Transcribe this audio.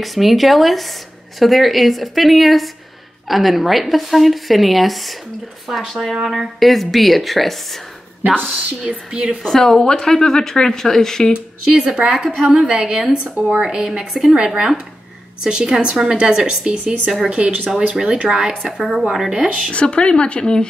Makes me jealous. So there is Phineas, and then right beside Phineas, Let me get the flashlight on her, is Beatrice. Not, she is beautiful. So what type of a tarantula is she? She is a Brachypelma vagans, or a Mexican red rump. So she comes from a desert species, so her cage is always really dry except for her water dish. So pretty much it means